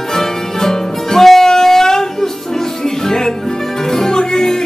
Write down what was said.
Quando soluço gente, uma.